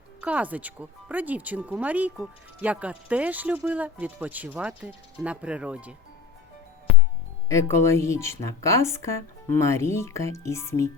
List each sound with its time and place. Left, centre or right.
0.2 s speech: centre
7.4 s speech: centre